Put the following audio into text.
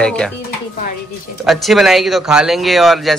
है क्या? होती भी थी पहाड़ी डिशें। तो अच्छी बनाएगी तो खा लेंगे। और जैसे।